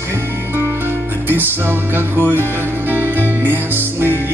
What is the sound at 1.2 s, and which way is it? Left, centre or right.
Music, right.